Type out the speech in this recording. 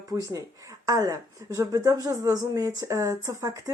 Później. Ale żeby dobrze zrozumieć, co faktycznie